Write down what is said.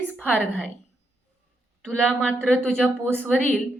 फार घाई. तुला मात्र तुझ्या पोस्टवरील.